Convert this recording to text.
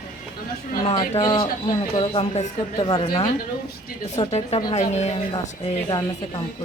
মাটা মনে করো কাম কাজ করতে পারে না। ছোট একটা ভাই নিয়ে আমি এই গার্মেন্টসে কাম করি।